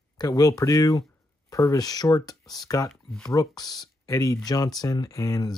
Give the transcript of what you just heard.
Got Will Perdue, Purvis Short, Scott Brooks, Eddie Johnson, and